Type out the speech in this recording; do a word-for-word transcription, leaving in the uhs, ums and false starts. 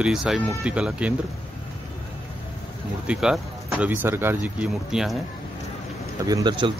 श्री साई मूर्ति कला केंद्र, मूर्तिकार रवि सरकार जी की ये मूर्तियां हैं। अभी अंदर चलते।